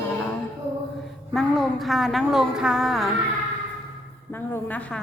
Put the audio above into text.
นั่งลงค่ะ นั่งลงค่ะ นั่งลงนะคะ